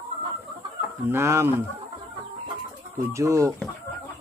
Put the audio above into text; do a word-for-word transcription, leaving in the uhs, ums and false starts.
enam, tujuh.